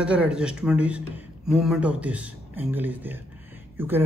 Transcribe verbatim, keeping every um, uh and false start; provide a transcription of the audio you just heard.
Another adjustment is movement of this angle is there. You can